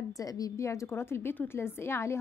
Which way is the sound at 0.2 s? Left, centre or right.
Left.